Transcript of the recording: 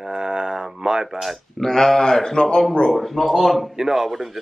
My bad. Nah, it's not on, bro. It's not on. You know, I wouldn't just.